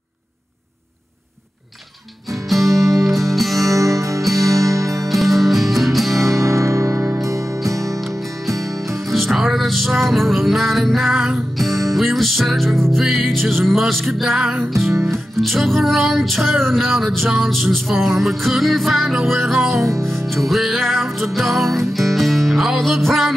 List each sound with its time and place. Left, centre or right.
2.7 s music: right
3.0 s music: centre
3.6 s music: right
5.0 s music: centre
6.2 s music: right
9.1 s music: centre
14.4 s music: centre
14.9 s music: right
15.4 s music: centre